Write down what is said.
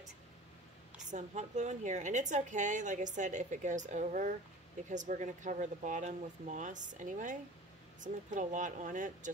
Some hot glue in here, and it's okay, like I said, if it goes over, because we're going to cover the bottom with moss anyway. So I'm going to put a lot on it just.